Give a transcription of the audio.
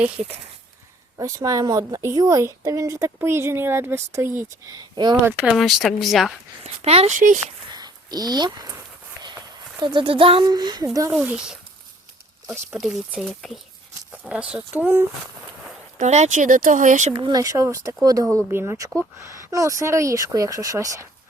Вихід. Ось маємо одну. Йой, та він же так поїджений, ледве стоїть. Я його от прямо ось так взяв. Перший і та-да-да-дам, другий. Ось подивіться, який красотун. До речі, до того я ще був знайшов ось таку от голубіночку. Ну, сироїжку, якщо щось.